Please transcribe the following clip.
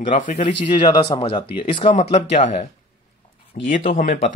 Graphically चीजें ज्यादा समझ आती है। इसका मतलब क्या है ये तो हमें पता।